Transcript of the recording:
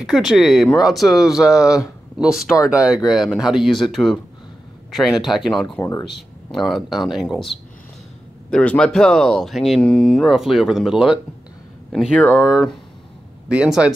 Kikuchi, Marazzo's little star diagram and how to use it to train attacking on corners, on angles. There is my pell hanging roughly over the middle of it. And here are the inside